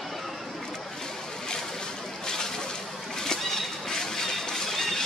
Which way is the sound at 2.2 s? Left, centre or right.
Centre.